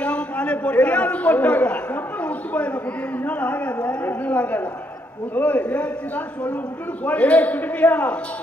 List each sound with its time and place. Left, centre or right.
0.0 s a man's voice: left